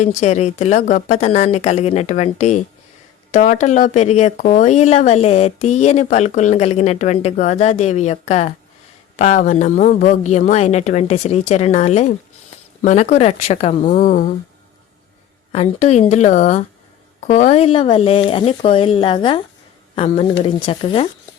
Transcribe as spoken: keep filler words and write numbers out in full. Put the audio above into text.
రీతిలో గొప్పతనాన్ని కలిగినటువంటి, తోటలో పెరిగే కోయిల వలె తీయని పలుకులను కలిగినటువంటి గోదాదేవి యొక్క పావనము భోగ్యము అయినటువంటి శ్రీచరణాలే మనకు రక్షకము అంటూ ఇందులో కోయిల వలె అని కోయిల్లాగా అమ్మని గురించి చక్కగా.